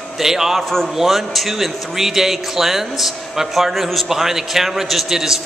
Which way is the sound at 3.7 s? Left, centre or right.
Centre.